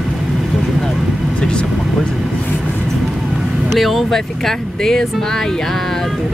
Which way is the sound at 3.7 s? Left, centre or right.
Centre.